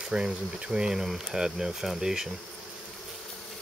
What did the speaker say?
Frames in between them had no foundation.